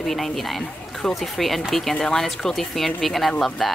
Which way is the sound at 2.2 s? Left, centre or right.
Centre.